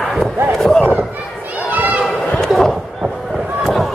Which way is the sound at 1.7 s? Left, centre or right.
Right.